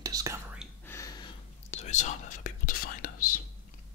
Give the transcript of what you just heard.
Discovery, so it's harder for people to find us.